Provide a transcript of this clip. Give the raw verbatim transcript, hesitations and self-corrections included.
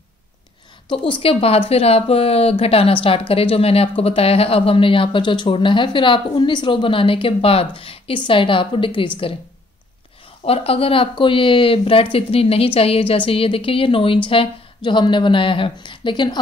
तो उसके बाद फिर आप घटाना स्टार्ट करें, जो मैंने आपको बताया है। अब हमने यहाँ पर जो छोड़ना है, फिर आप उन्नीस रो बनाने के बाद इस साइड आप डिक्रीज करें। और अगर आपको ये ब्रेड्थ इतनी नहीं चाहिए, जैसे ये देखिए ये नौ इंच है जो हमने बनाया है, लेकिन।